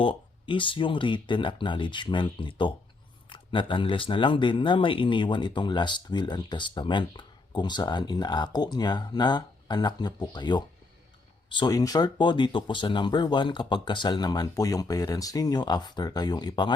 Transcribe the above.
Is yung written acknowledgement nito. Not unless na lang din na may iniwan itong last will and testament kung saan inaako niya na anak niya po kayo. So in short po, dito po sa number 1, kapag kasal naman po yung parents ninyo after kayong ipanganak,